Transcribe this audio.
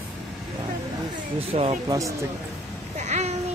This is plastic. But I only